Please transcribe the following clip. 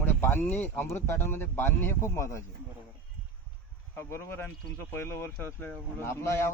त्यामुळे बांधणी, अमृत पॅटर्न मध्ये बांधणी हे खूप महत्वाचे आहे. बरोबर, हा बरोबर आहे. आणि तुमचं पहिलं वर्ष असल्यामुळे आपला या.